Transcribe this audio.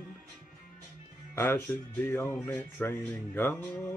I should be on that train and gone.